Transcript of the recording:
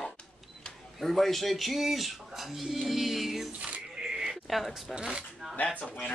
Everybody say cheese. Cheese. Yeah, looks better. That's a winner.